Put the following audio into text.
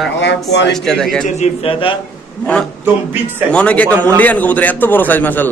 Colour quality, দেখেন। নিচের যে ফেদার একদম বিগ সাইজ, মনে কি একটা মুন্ডিয়ান কবুতর, এত বড় সাইজ মাশাআল্লাহ।